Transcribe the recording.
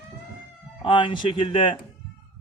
Aynı şekilde.